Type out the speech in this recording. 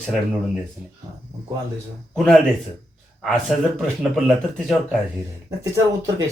निवडून द्यायचं नाही. मग कोणाला द्यायचं? कुणाला द्यायचं असा जर प्रश्न पडला तर त्याच्यावर काय हे राहील? नाही, त्याच्यावर उत्तर काही.